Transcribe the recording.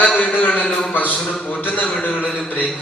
വീടുകളിലും പശുവിനെ പോറ്റുന്ന വീടുകളിലും ബ്രേക്ക്.